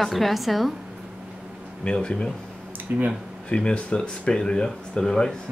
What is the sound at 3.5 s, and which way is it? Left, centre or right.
Speech, left.